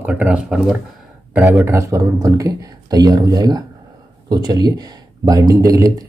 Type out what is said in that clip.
आपका transformer, driver transformer बन के तैयार हो जाएगा। तो चलिए बाइंडिंग देख लेते।